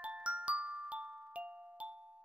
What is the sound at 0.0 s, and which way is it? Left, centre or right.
Glockenspiel, right.